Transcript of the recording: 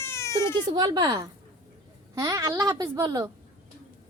তুমি কিছু বলবা? হ্যাঁ, আল্লাহ হাফেজ বলো।